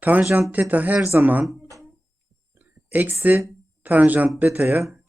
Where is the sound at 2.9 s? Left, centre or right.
Right.